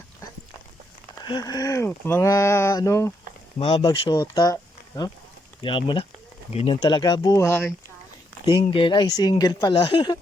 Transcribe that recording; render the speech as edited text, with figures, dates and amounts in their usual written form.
Mga ano, mga bagsyota, no? Kaya mo na. Ganyan talaga buhay. Single, ay single pala.